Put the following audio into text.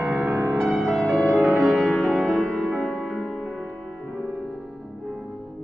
(no speech)